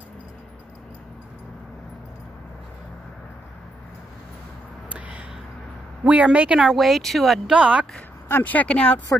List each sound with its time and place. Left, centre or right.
4.8 s a sound: right
6.0 s a woman's voice: right
6.6 s speech: centre
7.5 s a woman's voice: centre
8.5 s speech: left